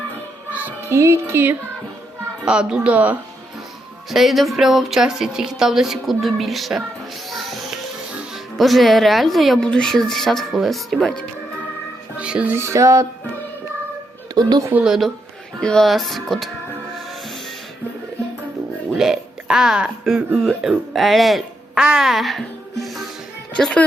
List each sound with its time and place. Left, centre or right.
0.5 s music: right
0.9 s speech: right
2.4 s speech: centre
4.1 s speech: centre
7.3 s music: centre
8.5 s speech: centre
12.1 s music: centre
12.5 s speech: right
14.8 s speech: centre
15.6 s speech: centre
18.9 s speech: centre